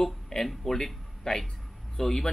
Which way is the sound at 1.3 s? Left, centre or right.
Left.